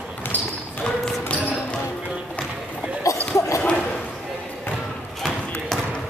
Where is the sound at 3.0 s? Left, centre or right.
Left.